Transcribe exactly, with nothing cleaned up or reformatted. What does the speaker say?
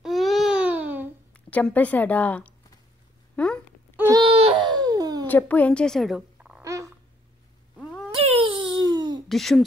చంపేశాడా? చెప్పు, ఏం చేశాడు? డిషుమ్.